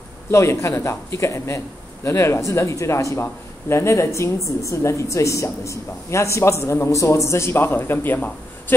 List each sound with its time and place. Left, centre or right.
0.3 s speech: left